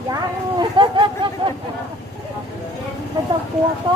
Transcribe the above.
ยัง ไม่ต้องกลัวกล้อง.